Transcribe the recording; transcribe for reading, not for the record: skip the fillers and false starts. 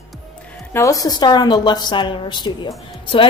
Now let's just start on the left side of our studio. So